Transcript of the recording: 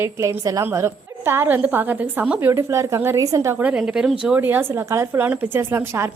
Claims எல்லாம் வரும். பேர் வந்து பார்க்கறதுக்கு செம்ம பியூட்டிஃபுல்லாக இருக்காங்க. ரீசெண்டாக கூட ரெண்டு பேரும் ஜோடியாக சில கலர்ஃபுல்லான பிக்சர்ஸ்லாம் ஷேர்.